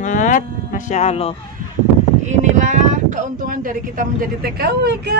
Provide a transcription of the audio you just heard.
Banget, Masya Allah. Inilah keuntungan dari kita menjadi TKW, guys.